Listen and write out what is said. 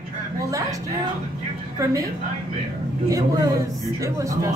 Well, last year, for me, it was stressful.